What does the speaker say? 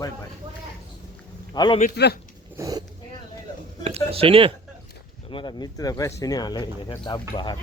Bye bye. હાલો મિત્ર, સિને અમારા મિત્ર ભાઈ સિને લઈ લે છે દાબા હાથ.